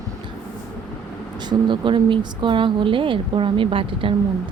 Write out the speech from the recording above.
সুন্দর করে মিক্স করা হলে এরপর আমি বাটিটার মধ্যে।